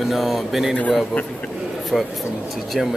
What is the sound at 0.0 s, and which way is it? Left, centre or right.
Speech, centre.